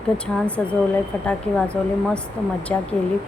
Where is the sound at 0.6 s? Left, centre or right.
Centre.